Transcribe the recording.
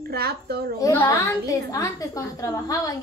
Raptor o Era antes cuando trabajaba en